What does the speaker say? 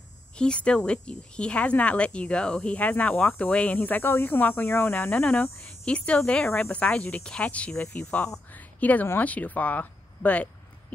He's still with you. He has not let you go. He has not walked away and he's like, oh, you can walk on your own now. No, no, no. He's still there right beside you to catch you if you fall. He doesn't want you to fall, but